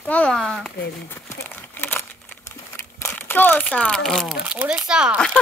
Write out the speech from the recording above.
ママ、今日さ、俺さ。